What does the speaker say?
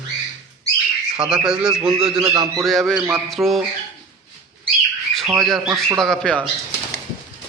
সাদা প্যাচলেস বন্ধুদের জন্য দাম পড়ে যাবে মাত্র 6500 টাকা পেয়ার।